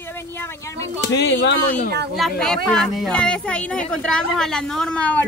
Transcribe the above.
Yo venía a bañarme con Sí, vámonos. La Pepa, y a veces ahí nos encontrábamos a la Norma o a